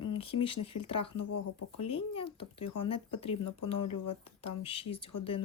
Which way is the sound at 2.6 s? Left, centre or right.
Left.